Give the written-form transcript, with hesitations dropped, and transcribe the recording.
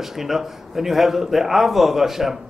Shechina, then you have the Ava of Hashem.